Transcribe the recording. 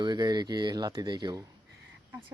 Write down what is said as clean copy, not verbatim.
ওই গাড়ি কি লাথি দেয় কেউ?